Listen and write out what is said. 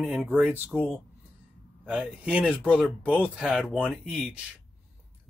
In grade school. He and his brother both had one each.